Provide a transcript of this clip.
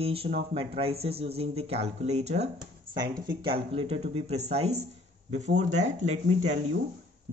Of matrices using the calculator, scientific calculator to be precise. Before that, let me tell you.